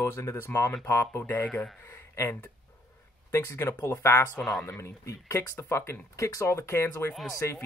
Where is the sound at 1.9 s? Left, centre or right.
Left.